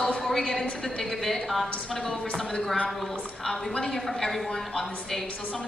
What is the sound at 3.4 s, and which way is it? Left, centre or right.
A woman's voice, centre.